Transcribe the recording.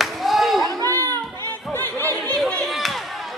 Turn around.